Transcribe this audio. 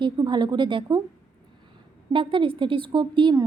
একটু ভালো করে দেখো। ডাক্তার স্টেথোস্কোপ দিয়ে।